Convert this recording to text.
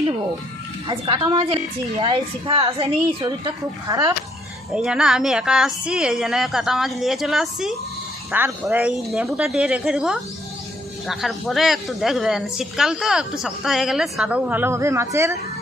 নেবো। আজ কাটা মাছ এনেছি, আজ শিখা আসেনি, শরীরটা খুব খারাপ, এই জন্য আমি একা আসছি, এই জন্য কাটা মাছ নিয়ে চলে আসছি। তারপরে এই লেবুটা দিয়ে রেখে দেবো। রাখার পরে একটু দেখবেন, শীতকাল তো একটু শক্ত হয়ে গেলে স্বাদও ভালো হবে মাছের।